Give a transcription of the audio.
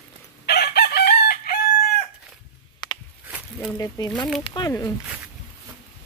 Yung depe manukan.